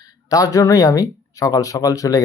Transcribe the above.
তার জন্যই আমি সকাল সকাল চলে।